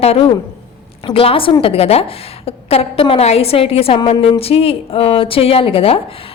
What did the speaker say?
Glass ఉంటుంది కదా, correct మన ఐసైట్కి సంబంధించి చేయాలి కదా.